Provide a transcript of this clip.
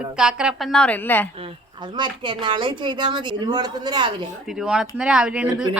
കാക്കരപ്പൻ എന്നാ പറയല്ലേ? അത് മറ്റന്നാള് ചെയ്താ മതി. തിരുവോണത്തിന് രാവിലെ. തിരുവോണത്തിന് രാവിലെയാണ് ഇത്.